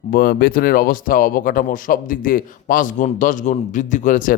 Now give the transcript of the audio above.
বেতনের অবস্থা, অবকাঠামো সব দিক দিয়ে 5 গুণ 10 গুণ বৃদ্ধি করেছেন।